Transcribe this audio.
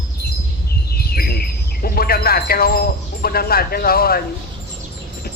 อุบลอำนาจจังเอาอุบลอำนาจจังเอา